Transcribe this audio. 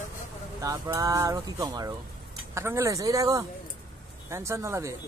তাৰ পৰা আৰু কি ক'ম আৰু, হাতখন কেলৈ হৈছে? এইটা আকৌ টেনশ্যন নল'বি।